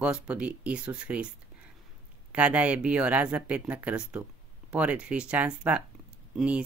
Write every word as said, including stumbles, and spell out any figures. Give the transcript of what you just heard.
Gospod Isus Hrist, kada je bio razapet na krstu. Pored hrišćanstva.